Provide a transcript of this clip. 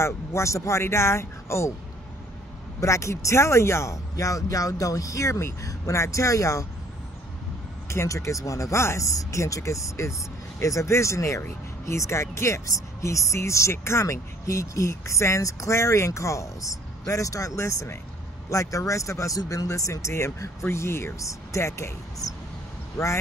Watch the Party Die? Oh, but I keep telling y'all, y'all don't hear me when I tell y'all, Kendrick is one of us. Kendrick is a visionary. He's got gifts. He sees shit coming. He sends clarion calls. Better start listening, like the rest of us who've been listening to him for years, decades, right?